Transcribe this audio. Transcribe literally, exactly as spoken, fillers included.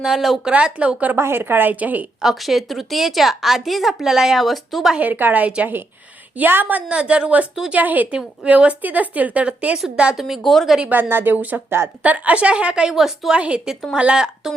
लवकरात लवकर बाहेर काढायचे आहे. अक्षय तृतीयेच्या आधीच आपल्याला या वस्तू बाहेर काढायच्या आहे. यामधनं जर वस्तू ज्या आहे ते व्यवस्थित असतील तर ते सुद्धा तुम्ही गोरगरिबांना देऊ शकतात. तर अशा ह्या काही वस्तू आहेत, ते तुम्हाला तुम.